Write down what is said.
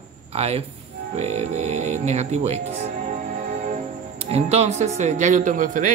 a f de negativo x. Entonces ya yo tengo f de